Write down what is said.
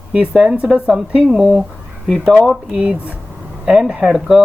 He sensed something move. He thought his end had come.